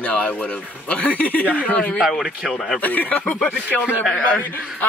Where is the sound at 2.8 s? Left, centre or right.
Left.